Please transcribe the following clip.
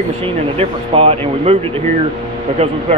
Machine in a different spot, and we moved it to here because we put